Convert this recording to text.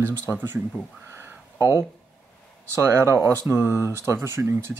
Ligesom strømforsyning på. Og så er der også noget strømforsyning til.